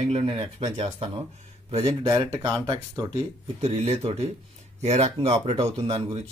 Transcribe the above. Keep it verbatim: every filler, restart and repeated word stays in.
నేను ఎక్స్ప్లెయిన్ చేస్తాను. Present direct contacts తోటి విత్ రిలే తోటి ఏ రకంగా ఆపరేట్ అవుతుంది దాని గురించి.